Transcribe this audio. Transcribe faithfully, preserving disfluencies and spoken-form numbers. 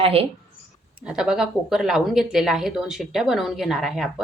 आहे. आता बघा, कुकर लावून घेतलेला आहे. दोन शिट्ट्या बनवून घेणार आहे आपण.